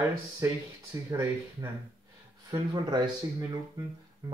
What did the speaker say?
60 rechnen. 35 Minuten.